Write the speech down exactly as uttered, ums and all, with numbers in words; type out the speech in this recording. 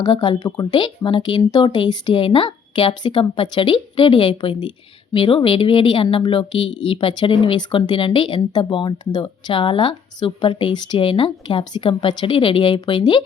బాగా కలుపుకుంటే మనకి ఎంతో టేస్టీ అయిన క్యాప్సికమ్ పచ్చడి రెడీ అయిపోయింది. మీరు వేడివేడి అన్నంలోకి ఈ పచ్చడిని వేసుకొని తినండి, ఎంత బాగుంటుందో. చాలా సూపర్ టేస్టీ అయిన క్యాప్సికమ్ పచ్చడి రెడీ అయిపోయింది.